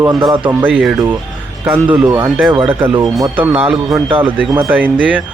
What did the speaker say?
397. కందులు అంటే వడకలు మొత్తం 4 క్వింటాలు దిగుమతి అయింది.